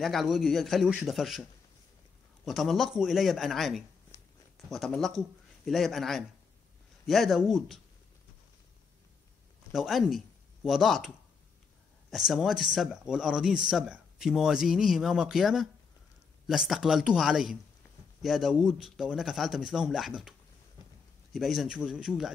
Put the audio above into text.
يجعل وجهه، يخلي وشه ده فرشة. وتملقوا إلي بأنعامي، وتملقوا إلي بأنعامي. يا داود لو أني وضعت السماوات السبع والأراضين السبع في موازينهم يوم القيامة لاستقللتها عليهم. يا داود لو أنك فعلت مثلهم لأحببتك. يبقى إذا شوفوا.